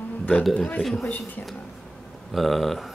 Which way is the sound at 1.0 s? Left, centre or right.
Left.